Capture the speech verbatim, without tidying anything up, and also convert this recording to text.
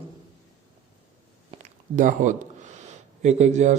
દાહોદ એક હજાર.